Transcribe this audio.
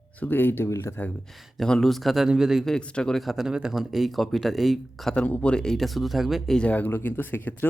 শুধু এই টেবিলটা থাকবে। যখন লুজ খাতা নেবে, দেখবে এক্সট্রা করে খাতা নেবে, তখন এই কপিটা, এই খাতার উপরে এইটা শুধু থাকবে, এই জায়গাগুলো কিন্তু সেক্ষেত্রেও।